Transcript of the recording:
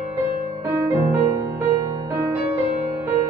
(no speech)